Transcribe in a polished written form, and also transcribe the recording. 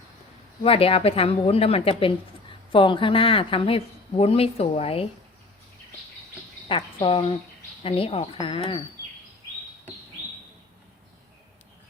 ว่าเดี๋ยวเอาไปทำวุ้นแล้วมันจะเป็นฟองข้างหน้าทำให้วุ้นไม่สวย ตักฟองอันนี้ออกค่ะ